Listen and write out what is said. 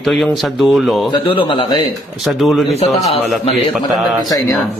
Ito yung sa dulo. Sa dulo malaki. Sa dulo nito Yung sa taas, malaki, maliit. Magandang pataas. Design yan.